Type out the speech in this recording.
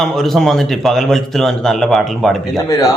ഒരു ദിവസം വന്നിട്ട് പകൽ വെളിച്ചത്തിൽ വന്നിട്ട് നല്ല പാട്ടിലും പാടിപ്പിക്കാം.